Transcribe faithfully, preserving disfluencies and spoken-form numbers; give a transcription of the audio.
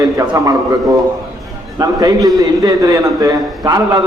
ಕೆಲಸ ಮಾಡಬೇಕು. ನನ್ನ ಕೈಗಳಿಲ್ಲ ಇಲ್ಲದೆ ಇದ್ರೆ ಏನಂತೆ, ಕಾಲುಗಳಾದ್ರೂ.